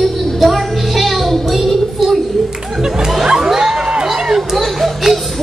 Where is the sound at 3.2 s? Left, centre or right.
Right.